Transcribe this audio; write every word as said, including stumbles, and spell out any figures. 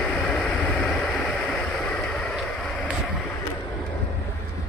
(no speech)